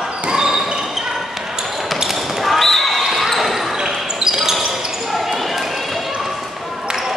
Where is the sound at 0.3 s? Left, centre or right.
Right.